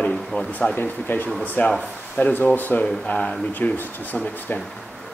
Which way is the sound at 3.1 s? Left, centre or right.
Left.